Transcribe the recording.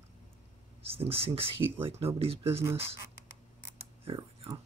This thing sinks heat like nobody's business. There we go.